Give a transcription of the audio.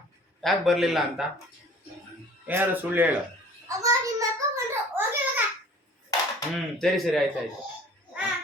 ಯಾಕೆ ಬರಲಿಲ್ಲ ಅಂತ ಏನಾದ್ರು ಸುಳ್ಳು ಹೇಳು. ಸರಿ ಸರಿ, ಆಯ್ತು ಆಯ್ತು.